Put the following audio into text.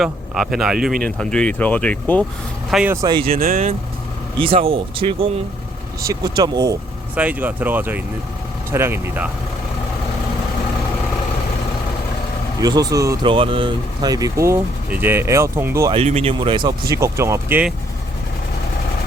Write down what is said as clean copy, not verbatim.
앞에는 알루미늄 단조휠이 들어가져 있고 타이어 사이즈는 245, 70, 19.5 사이즈가 들어가져 있는 차량입니다. 요소수 들어가는 타입이고 이제 에어통도 알루미늄으로 해서 부식 걱정 없게.